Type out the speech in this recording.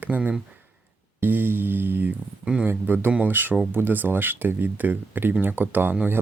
І, ну, якби думали, що буде залежати від рівня кота. Ну, я